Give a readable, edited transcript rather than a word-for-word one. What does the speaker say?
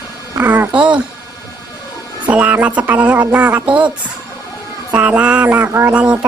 Okay. Salamat sa panonood mga katits. Sana makuha nito.